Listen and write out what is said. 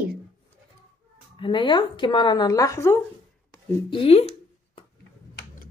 هنايا كما رانا نلاحظوا ال I.